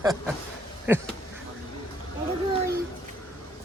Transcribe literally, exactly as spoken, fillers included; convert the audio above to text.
പോയി.